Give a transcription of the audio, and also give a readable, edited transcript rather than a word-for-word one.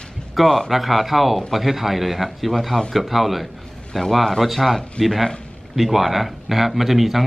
ก็ราคาเท่าประเทศไทยเลยฮะคิดว่าเท่าเกือบเท่าเลย แต่ว่ารสชาติดีไหมฮะ ดีกว่านะฮะมันจะมีทั้ง